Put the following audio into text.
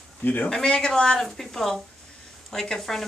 You do? I mean, I get a lot of people, like a friend of